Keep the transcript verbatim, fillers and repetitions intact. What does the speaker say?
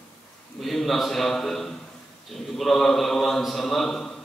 Mühim nasihattır. Çünkü buralarda olan insanlar.